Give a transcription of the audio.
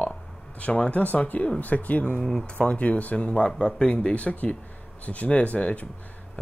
Ó, tá chamando a atenção aqui, isso aqui, não tô falando que você não vai aprender isso aqui. Sentido esse? É tipo,